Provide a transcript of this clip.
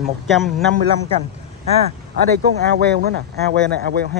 155 cành ha. Ở đây có con Awel nữa nè, Awel này, Awel.